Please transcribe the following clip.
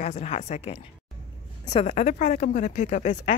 Guys in a hot second. So the other product I'm going to pick up is